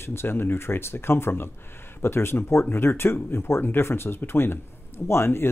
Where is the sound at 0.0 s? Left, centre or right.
Left.